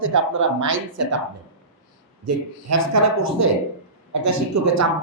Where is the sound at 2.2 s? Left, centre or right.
Right.